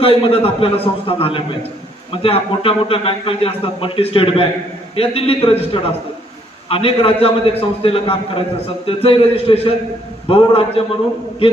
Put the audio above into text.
काही मदत आपल्याला संस्था झाल्या पाहिजे. मग त्या मोठ्या मोठ्या बँका ज्या असतात, multi state bank, या दिल्लीत रजिस्टर्ड असतात. अनेक राज्यामध्ये एक संस्थेला काम करायचं असेल, त्याचंही रजिस्ट्रेशन बहुराज्य म्हणून.